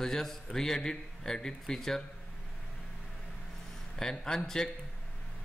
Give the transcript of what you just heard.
So just re-edit, edit feature and uncheck.